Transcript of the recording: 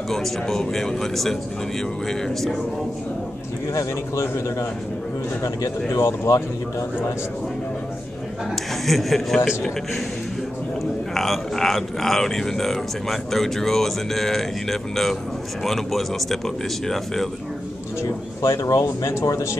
Going to the bowl game was unacceptable in the year we were here. So, do you have any clue who they're going to get to do all the blocking you've done the last year? I don't even know. They might throw Drew Owens in there. You never know. One of the boys gonna step up this year. I feel it. Did you play the role of mentor this year?